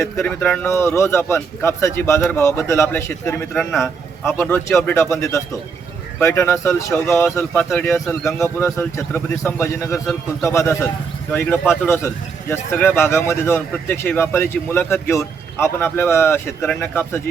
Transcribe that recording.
शेतकरी मित्रांनो, रोज आपण कापसाची बाजारभावाबद्दल आपल्या शेतकरी मित्रांना आपण रोजची अपडेट आपण देत असतो. पैठण असेल, शेवगाव असेल, पाथर्डी असेल, गंगापूर असेल, छत्रपती संभाजीनगर असेल, खुलताबाद असेल किंवा इकडं पाचोड असेल, या सगळ्या भागामध्ये जाऊन प्रत्यक्ष व्यापाऱ्याची मुलाखत घेऊन आपण आपल्या शेतकऱ्यांना कापसाची.